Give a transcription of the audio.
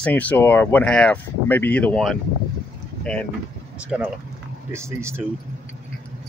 Or one half, maybe either one. And it's these two.